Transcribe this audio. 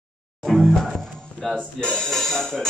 That's, yeah. That's.